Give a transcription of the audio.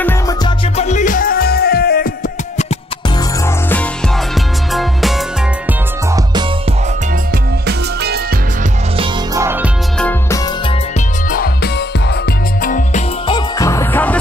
ने मचा के बल्लिए।